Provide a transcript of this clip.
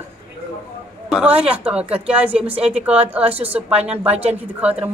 واریاہ طاقت، کیٛازِ ییٚمِس اعتقاد آسہِ سُہ پنٛنٮ۪ن بَچَن ہِنٛدِ خٲطرٕ۔